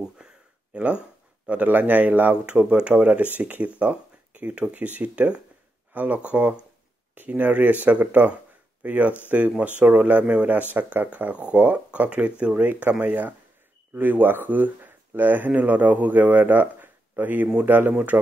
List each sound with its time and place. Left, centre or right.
0.2 s a sound: centre
0.7 s speech: right
1.5 s speech: right
2.5 s speech: right
3.8 s a sound: right
4.7 s speech: right
7.2 s speech: right
13.0 s speech: right